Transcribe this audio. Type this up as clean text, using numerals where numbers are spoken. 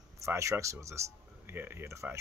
Fire trucks. It was this here the fire.